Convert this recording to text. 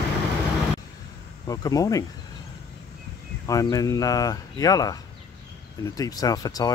Well, good morning. I'm in Yala, in the deep south of Thailand.